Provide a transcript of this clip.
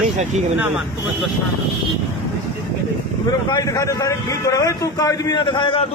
नहीं सर, ठीक है। ना मान, तू बस मान। मेरे को कागज दिखा दे सारे, ठीक हो रहा है, तू कागज भी ना दिखाएगा।